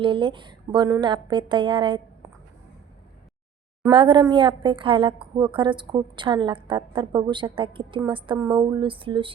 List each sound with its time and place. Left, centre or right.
0.0 s a woman's voice: right
2.2 s a sound: centre
3.8 s a woman's voice: centre